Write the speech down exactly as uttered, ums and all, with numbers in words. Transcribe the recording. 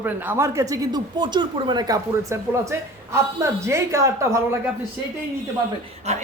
আমার কাছে কিন্তু প্রচুর পরিমাণে কাপড়ের স্যাম্পল আছে, আপনার যেই কালারটা ভালো লাগে আপনি সেইটাই নিতে পারবেন। আর।